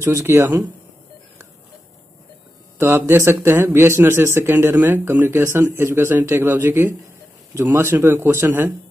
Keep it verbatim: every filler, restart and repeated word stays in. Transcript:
Choose किया हूँ। तो आप देख सकते हैं B S C nursing second year में communication education technology की जो must important question है।